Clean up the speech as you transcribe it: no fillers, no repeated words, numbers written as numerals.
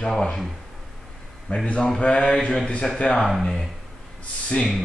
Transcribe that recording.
Ce la faccio. Madison Paige, 27 anni, single.